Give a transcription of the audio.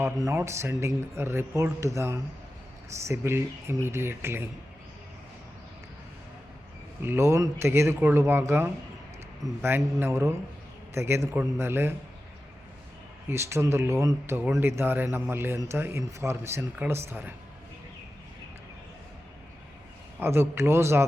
Are not sending report to the CIBIL immediately. Loan ತೆಗೆದುಕೊಳ್ಳುವಾಗ ಬ್ಯಾಂಕ್ನವರು ತೆಗೆದುಕೊಂಡ ಮೇಲೆ ಇಷ್ಟೊಂದು ಲೋನ್ ತಗೊಂಡಿದ್ದಾರೆ ನಮ್ಮಲ್ಲಿ ಅಂತ ಇನ್ಫಾರ್ಮೇಷನ್ ಕಳಿಸ್ತಾರೆ. ಅದು ಕ್ಲೋಸ್ ಆದ.